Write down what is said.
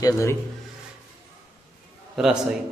शेजारी रासाई.